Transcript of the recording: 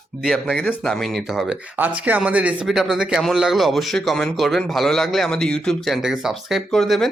দিয়ে আপনাকে জাস্ট নামিয়ে নিতে হবে। আজকে আমাদের রেসিপিটা আপনাদের কেমন লাগলো অবশ্যই কমেন্ট করবেন। ভালো লাগলে আমাদের ইউটিউব চ্যানেলটাকে সাবস্ক্রাইব করে দেবেন।